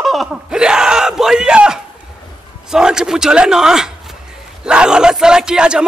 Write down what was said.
अरे भैया सोच पूछले ना लागल साला कि आज हम।